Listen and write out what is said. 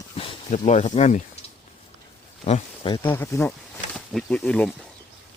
เรียบร้อยครับงานนี้ เอาไปต่อครับพี่น้อง อุ้ยอุ้ยอุ้ยลม